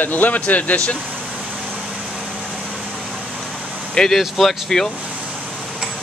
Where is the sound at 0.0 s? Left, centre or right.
Left.